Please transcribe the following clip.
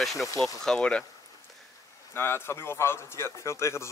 Professional vlogger ga worden. Nou ja, het gaat nu al fout, want je filmt tegen de